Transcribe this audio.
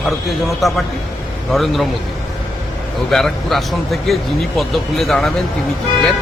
ভারতীয় জনতা পার্টি, নরেন্দ্র মোদী। এবং ব্যারাকপুর আসন থেকে যিনি পদ্ম ফুলে দাঁড়াবেন তিনি জিতবেন।